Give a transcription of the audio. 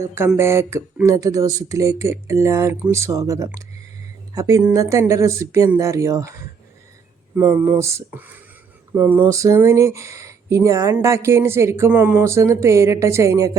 Welcome back. ഇന്നത്തെ ദിവസത്തിലേക്ക് എല്ലാവർക്കും സ്വാഗതം. അപ്പോൾ ഇന്നത്തെ എന്റെ റെസിപ്പി എന്താ അറിയോ? മൊമോസ്. മൊമോസ് ഈ ഞാൻ ഉണ്ടാക്കിയതിന് ശരിക്കും മൊമോസ് എന്ന് പേരിട്ട ചൈനക്കാർ.